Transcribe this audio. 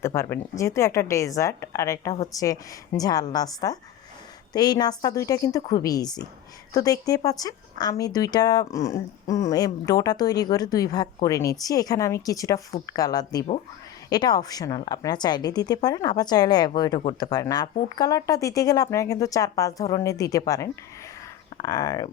পারবেন। যেহেতু একটা ডেজার্ট আর একটা হচ্ছে ঝাল নাস্তা, তো এই নাস্তা দুইটা কিন্তু খুবই ইজি। তো দেখতেই পাচ্ছেন আমি দুইটা ডোটা তৈরি করে দুই ভাগ করে নিচ্ছি। এখানে আমি কিছুটা ফুড কালার দিব, এটা অপশনাল, আপনারা চাইলে দিতে পারেন, আবার চাইলে অ্যাভয়েডও করতে পারেন। আর ফুড কালারটা দিতে গেলে আপনারা কিন্তু 4-5 ধরনের দিতে পারেন। আর